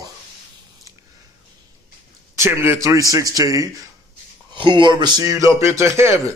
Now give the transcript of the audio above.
Timothy 3:16, who were received up into heaven.